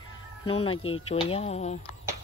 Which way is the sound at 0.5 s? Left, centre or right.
Centre.